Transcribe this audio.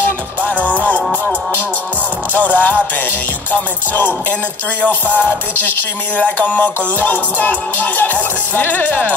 In the bottle room. Told her hop in, you coming too. In the 305, bitches treat me like I'm Uncle Luke. Yeah.